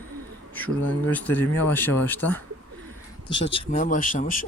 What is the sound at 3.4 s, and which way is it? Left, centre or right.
Speech, centre.